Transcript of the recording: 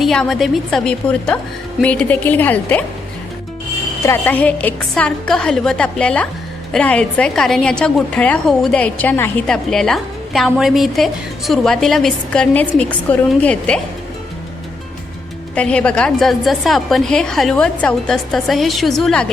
यामध्ये मी चवीपुरतं मीठ देखील घालते. तर आता हे एकसारखं हलवत आपल्याला राहायचं आहे, कारण याच्या गुठळ्या होऊ द्यायच्या नाहीत आपल्याला. त्यामुळे मी इथे सुरुवातीला विस्करनेच मिक्स करून घेते. तर हे बघा, जसजसं आपण हे हलवत जाऊ तसतसं हे शिजू लागलं.